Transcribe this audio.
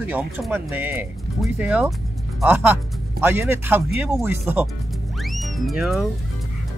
엄청 많네. 보이세요? 아, 얘네 다 위에 보고 있어. 안녕.